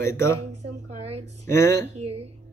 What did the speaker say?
Ito? Playing some cards Eh? Here.